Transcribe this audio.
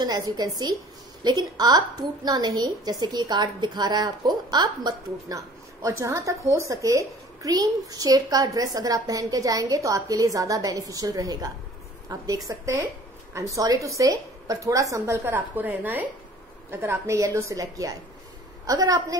As you can see. लेकिन आप टूटना नहीं, जैसे कि ये कार्ड दिखा रहा है आपको, आप मत टूटना। और जहां तक हो सके क्रीम शेड का ड्रेस अगर आप पहन के जाएंगे तो आपके लिए ज्यादा बेनिफिशियल रहेगा। आप देख सकते हैं, I am sorry to say, पर थोड़ा संभल कर आपको रहना है अगर आपने येलो सिलेक्ट किया है। अगर आपने